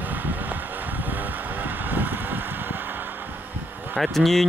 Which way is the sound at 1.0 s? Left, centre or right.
Right.